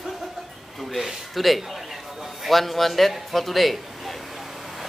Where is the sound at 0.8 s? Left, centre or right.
Centre.